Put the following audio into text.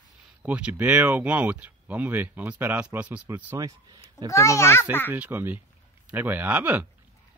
Cortibel, alguma outra. Vamos ver, vamos esperar as próximas produções. Deve ter umas 6 pra gente comer. É goiaba?